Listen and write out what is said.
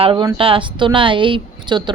পার্বণটা আসতো না এই চৈত্র।